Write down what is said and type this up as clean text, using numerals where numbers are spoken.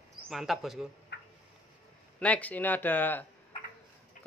Mantap bosku. Next ini ada.